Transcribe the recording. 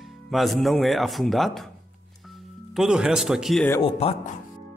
mas não é afundado. Todo o resto aqui é opaco.